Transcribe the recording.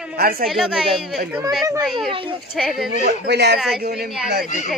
आरसा घेऊन ये जा. Welcome back my YouTube channel. पहिले आरसा घेऊन ये.